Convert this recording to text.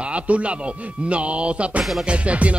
A tu lado no se aprecia lo que se tiene.